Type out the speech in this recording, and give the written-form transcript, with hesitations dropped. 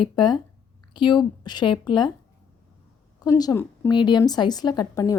இப்போ க்யூப் ஷேப்பில் கொஞ்சம் மீடியம் சைஸில் கட் பண்ணி.